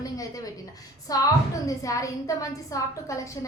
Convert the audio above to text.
అయితే పెట్టిన. సాఫ్ట్ ఉంది శారీ. ఇంత మంచి సాఫ్ట్ కలెక్షన్.